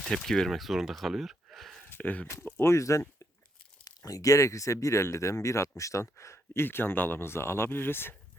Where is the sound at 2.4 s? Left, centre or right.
Left.